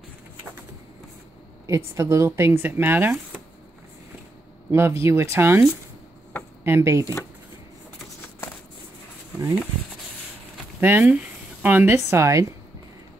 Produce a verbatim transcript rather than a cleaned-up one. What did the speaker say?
It's the little things that matter. Love you a ton. And baby. All right. Then on this side,